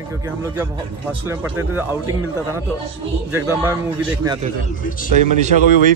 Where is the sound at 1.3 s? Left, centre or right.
Centre.